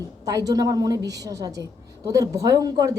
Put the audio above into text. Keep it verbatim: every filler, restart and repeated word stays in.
তাই জন্য আমার মনে বিশ্বাস আছে তোদের ভয়ঙ্কর।